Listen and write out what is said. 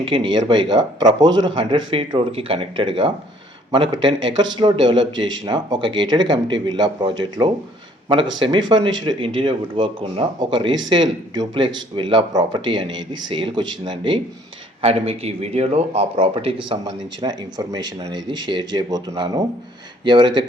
కి near బైగా proposed 100 feet రోడ్కి కనెక్టెడ్గా మనకు 10 ఎకర్స్లో డెవలప్ చేసిన ఒక gated community villa ప్రాజెక్ట్లో మనకు semi furnished interior wood work ఉన్న ఒక resale duplex villa property అనేది సేల్కి వచ్చిందండి. అండ్ మీకు ఈ వీడియోలో ఆ ప్రాపర్టీకి సంబంధించిన ఇన్ఫర్మేషన్ అనేది షేర్ చేయబోతున్నాను. ఎవరైతే